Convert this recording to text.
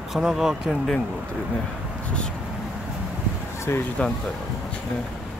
神奈川県連合というね、組織、政治団体がありますね。